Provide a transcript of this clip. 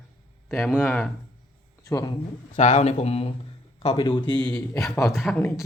แต่เมื่อ ช่วงเช้าเนี่ยผมเข้าไปดูที่แอปเป๋าตังค์นี่